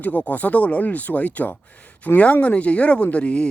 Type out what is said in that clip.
가지고 고소득을 올릴 수가 있죠. 중요한 거는 이제 여러분들이.